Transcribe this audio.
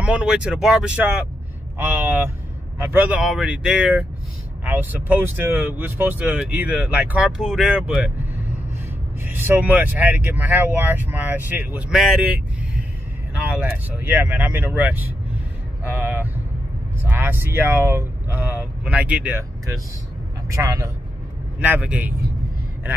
I'm on the way to the barbershop. My brother already there. We were supposed to either like carpool there, but so much I had to get my hair washed. My shit was matted and all that. So yeah, man, I'm in a rush. So I see y'all when I get there, because I'm trying to navigate. And I